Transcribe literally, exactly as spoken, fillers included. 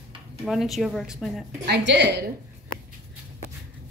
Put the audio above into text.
Why didn't you ever explain that? I did.